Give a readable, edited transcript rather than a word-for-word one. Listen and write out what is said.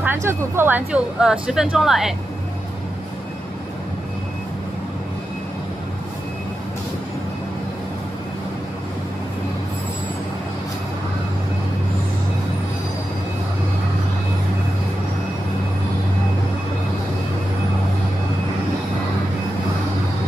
盘这组做完就10分钟了，哎。